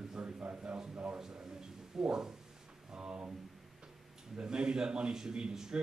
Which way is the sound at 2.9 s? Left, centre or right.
Right.